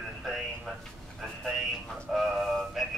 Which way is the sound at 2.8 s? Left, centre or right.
Centre.